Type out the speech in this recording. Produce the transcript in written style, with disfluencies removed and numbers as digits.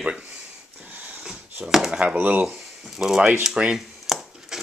So I'm going to have a little ice cream.